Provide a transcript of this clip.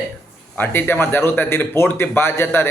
అటు ఇటు ఏమైనా జరుగుతాయి, దీని పూర్తి బాధ్యత.